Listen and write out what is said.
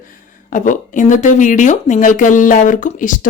അപ്പോൾ ഇന്നത്തെ വീഡിയോ നിങ്ങൾക്ക് എല്ലാവർക്കും ഇഷ്ടം.